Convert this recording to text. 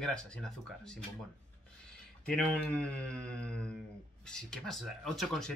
Grasa, sin azúcar, sin bombón. Tiene un... Sí, ¿qué más? 8,7.